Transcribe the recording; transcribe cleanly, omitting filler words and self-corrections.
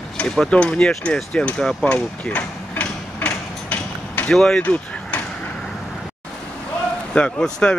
И потом внешняя стенка опалубки. Дела идут. Так, вот ставим.